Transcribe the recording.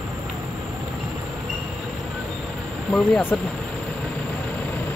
មើលវាអាស៊ីត។